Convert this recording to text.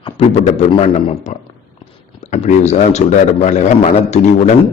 அப்படிப்பட்ட பெருமான் நம்ம அப்பா. அப்படி தான் சொல்றாரு ரொம்ப அழகா. மனத்துணிவுடன்.